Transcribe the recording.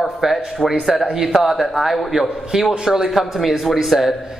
Far-fetched when he said he thought that he will surely come to me, is what he said.